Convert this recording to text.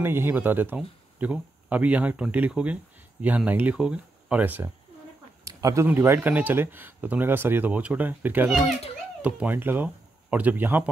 मैं यही बता देता हूँ, देखो अभी यहाँ 20 लिखोगे, यहाँ 9 लिखोगे और ऐसे। अब जब तुम डिवाइड करने चले तो तुमने कहा सर ये तो बहुत छोटा है, फिर क्या करो, तो पॉइंट लगाओ, और जब यहाँ।